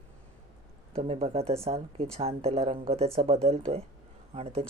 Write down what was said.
तुम्ही बघत असाल की छान त्याला रंग त्याचा बदलतो आहे आणि ते.